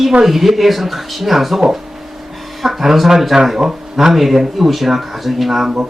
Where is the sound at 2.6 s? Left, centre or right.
Centre.